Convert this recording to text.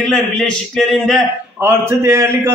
Bileşiklerinde artı değerli.